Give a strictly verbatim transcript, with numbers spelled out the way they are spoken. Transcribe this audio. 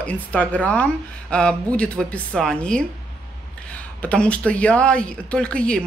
Инстаграм будет в описании, потому что я только ей.